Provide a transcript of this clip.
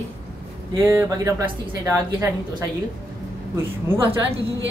Dia bagi dalam plastik, saya dah agih lah ni untuk saya. Uish, murah macam ni, RM3.